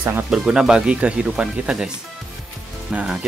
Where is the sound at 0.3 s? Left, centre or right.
Centre.